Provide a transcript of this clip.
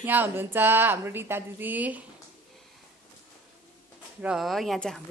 यहाँ हुनुहुन्छ हाम्रो रिता दिदी र यहाँ चाहिँ हाम्रो।